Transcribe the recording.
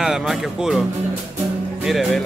Nada más que oscuro. Mire, ve.